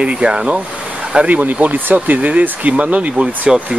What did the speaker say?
Americano, arrivano i poliziotti tedeschi, ma non i poliziotti.